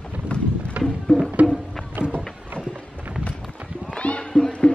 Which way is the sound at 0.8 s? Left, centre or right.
Right.